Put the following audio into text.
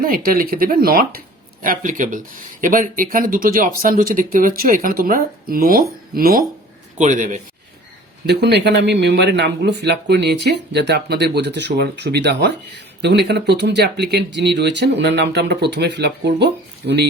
না, এটা লিখে দেবে not applicable. এবার এখানে দুটো যে অপশান রয়েছে দেখতে পাচ্ছ, এখানে তোমরা নো নো করে দেবে। দেখুন, এখানে আমি মেম্বারের নামগুলো ফিল আপ করে নিয়েছি যাতে আপনাদের বোঝাতে সুবিধা হয়। দেখুন, এখানে প্রথম যে অ্যাপ্লিকেন্ট যিনি রয়েছেন ওনার নামটা আমরা প্রথমে ফিল আপ করব। উনি